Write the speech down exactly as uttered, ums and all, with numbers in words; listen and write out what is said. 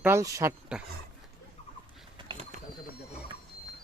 Total ষাটটা।